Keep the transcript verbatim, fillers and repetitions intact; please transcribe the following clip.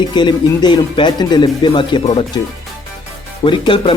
അമേരിക്കയിലും ഇന്ത്യയിലും patent ലഭ്യമാക്കിയ product. ഒരിക്കൽ.